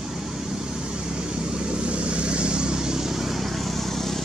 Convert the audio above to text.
(no speech)